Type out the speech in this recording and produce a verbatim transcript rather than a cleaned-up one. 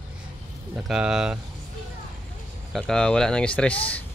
Naka kakawala ng stress.